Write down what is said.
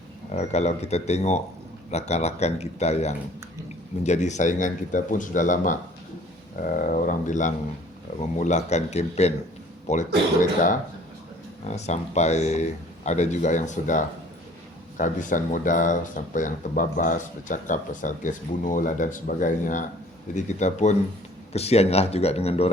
Kalau kita tengok rakan-rakan kita yang menjadi saingan kita pun sudah lama, orang bilang, memulakan kempen politik mereka, sampai ada juga yang sudah kehabisan modal, sampai yang terbabas bercakap pasal kes bunuh lah dan sebagainya. Jadi kita pun kesianlah juga dengan dorang.